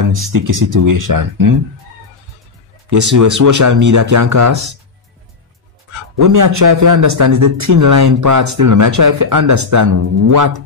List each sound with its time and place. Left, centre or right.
0.0 s speech: right
2.9 s speech: right
6.1 s speech: right